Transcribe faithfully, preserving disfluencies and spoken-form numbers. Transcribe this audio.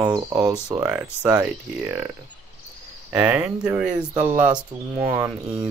Also at side here. And there is the last one is.